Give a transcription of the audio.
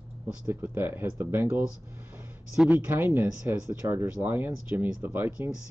We'll stick with that. Has the Bengals. CB Kindness has the Chargers Lions. Jimmy's the Vikings.